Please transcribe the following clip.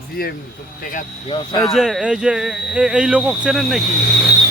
এই যে এই লোকক চেনেন নাকি?